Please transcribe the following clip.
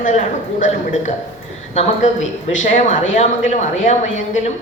കൂടുതലും മിടുക്ക്. നമുക്ക് വിഷയം അറിയാമെങ്കിലും അറിയാൻ വയ്യെങ്കിലും.